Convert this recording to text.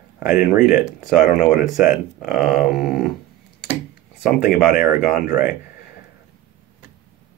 I didn't read it, so I don't know what it said. Something about Eric Andre.